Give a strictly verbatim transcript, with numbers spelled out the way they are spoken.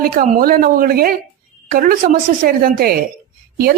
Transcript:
ಮೂಲೆ ನೋವುಗಳಿಗೆ, ಕರುಳು ಸಮಸ್ಯೆ ಸೇರಿದಂತೆ.